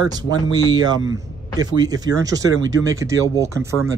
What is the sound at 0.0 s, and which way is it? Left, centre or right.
A man's voice, centre.